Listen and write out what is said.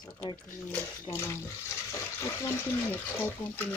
O 30 minutes, ganon. O 20 minutes, kahit 20.